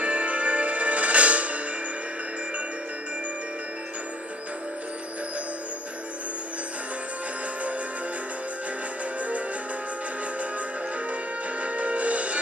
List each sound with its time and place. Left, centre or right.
0.0 s music: right
11.6 s music: right